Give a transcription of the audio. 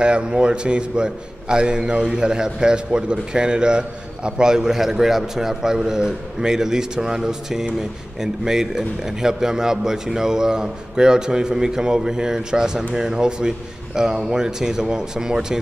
Have more teams, but I didn't know you had to have passport to go to Canada. I probably would have had a great opportunity. I probably would have made at least Toronto's team and helped them out. But great opportunity for me to come over here and try something here, and hopefully one of the teams I want some more teams.